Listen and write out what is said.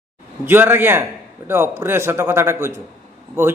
ଜୁହାର ଆଜ୍ଞା, ଗୋଟେ ଅପ୍ରିୟ ସତ କଥାଟା କହୁଛୁ। ବହୁତ।